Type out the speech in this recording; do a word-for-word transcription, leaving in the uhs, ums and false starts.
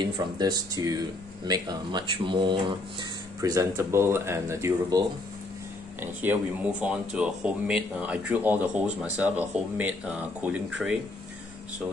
From this to make a much more presentable and durable. And here we move on to a homemade, uh, I drilled all the holes myself, a homemade uh, cooling tray. So.